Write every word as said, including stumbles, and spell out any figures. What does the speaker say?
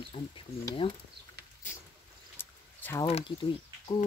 안 피고 있네요. 자옥이도 있고.